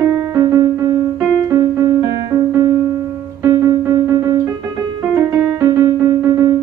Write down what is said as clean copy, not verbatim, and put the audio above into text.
(no speech)